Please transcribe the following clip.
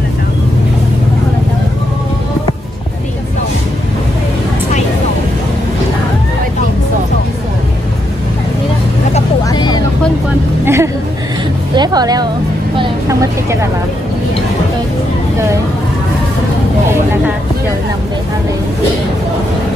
แล้วก็ปูอัด คนก่อน เอ้ยพอแล้ว ทั้งหมดเป็นจะกันเหรอ เลย นะคะ เดี๋ยวนำไปเอาเลย